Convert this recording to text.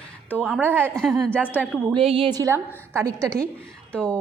তো আমরা জাস্ট একটু ভুলে গিয়েছিলাম তারিখটা ঠিক। তো।